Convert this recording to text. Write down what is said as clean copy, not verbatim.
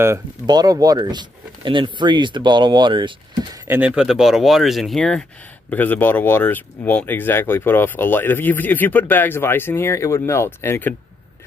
Bottled waters, and then freeze the bottled waters, and then put the bottled waters in here, because the bottled waters won't exactly put off a lot. If you put bags of ice in here, it would melt and it could.